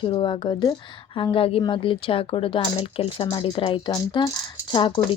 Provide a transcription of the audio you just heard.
ಶುರುವಾಗೋದು. ಹಾಗಾಗಿ ಮೊದಲು ಚಹಾ ಕುಡಿದು ಆಮೇಲೆ ಕೆಲಸ ಮಾಡಿದ್ರಾಯಿತು ಅಂತ ಚಹಾ ಕುಡಿ.